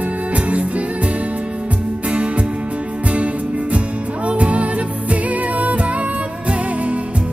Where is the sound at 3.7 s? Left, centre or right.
Right.